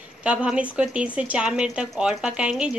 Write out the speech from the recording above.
तो अब हम इसको 3 से 4 मिनट तक और पकाएंगे।